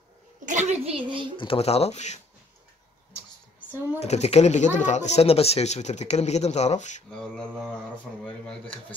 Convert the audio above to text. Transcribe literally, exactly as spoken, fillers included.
اتلمت بايدي. انت ما تعرفش؟ بس هو انت بتتكلم بجد ما تعرف؟ استنى بس يا يوسف، انت بتتكلم بجد ما تعرفش؟ لا والله، لا أنا أعرفه، أنا بقالي معاك داخل في.